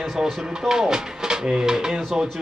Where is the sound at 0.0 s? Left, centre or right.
Centre.